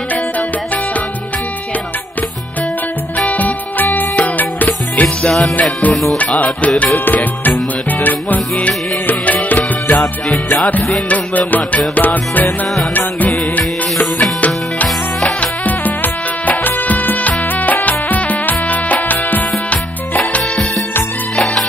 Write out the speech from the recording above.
NSL Best Song YouTube channel. එදා නැගුණු ආදර කැක්කුමට මගේ ජාති ජාති නුඹ මට වාසනා නගේ.